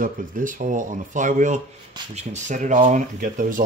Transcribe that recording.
Up with this hole on the flywheel. We're just gonna set it on and get those